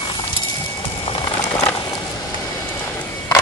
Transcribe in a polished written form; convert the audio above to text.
(no speech)